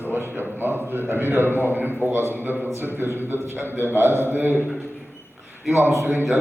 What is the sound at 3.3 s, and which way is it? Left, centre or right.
A man's voice, right.